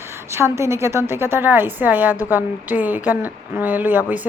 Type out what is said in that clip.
শান্তিনিকেতন থেকে তারা আইসে, আয়া দোকানটি এখানে লইয়া বইছে।